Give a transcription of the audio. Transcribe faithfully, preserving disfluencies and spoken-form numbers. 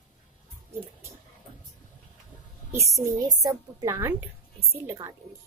ये मट्टी, इसमें ये सब प्लांट ऐसे लगा दूंगी।